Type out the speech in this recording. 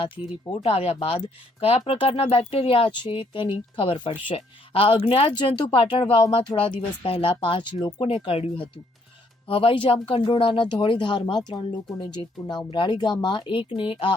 Report આવ્યા બાદ કયા પ્રકારના બેક્ટેરિયા છે તેની ખબર પડશે. આ અજ્ઞાત જંતુ પાટણ વાવમાં થોડા દિવસ પહેલા પાંચ લોકોને કરડ્યું હતું. હવાઈ જામકંડોરણાના ધોળીધારમાં ત્રણ લોકોને, જેતપુરના ઉમરાળી ગામમાં એકને આ.